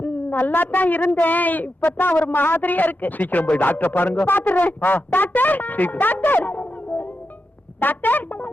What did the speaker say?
நல்லா தான் இருந்தேன், இப்பதான் ஒரு மாதிரியா இருக்கு. சீக்கிரம் போய் டாக்டர் பாருங்க. பாத்துறேன். ஆ. டாக்டர், சீக்கிரம். Doctor, doctor.